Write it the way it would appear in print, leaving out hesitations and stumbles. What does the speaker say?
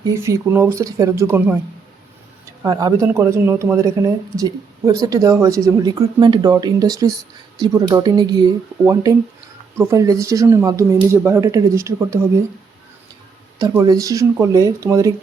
এই ফি কোনো অবস্থাতে ফেরতযোগ্য নয়। আর আবেদন করার জন্য তোমাদের এখানে যে ওয়েবসাইটটি দেওয়া হয়েছে, যেমন recruitment.industriestripura.in গিয়ে one time profile রেজিস্ট্রেশনের মাধ্যমে নিজের বায়োডাটা রেজিস্টার করতে হবে। তারপর রেজিস্ট্রেশন করলে তোমাদের একটি